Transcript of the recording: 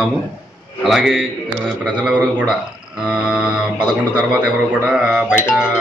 అలాగే ప్రజలెవరు కూడా 11 తర్వాత ఎవరు కూడా బయట.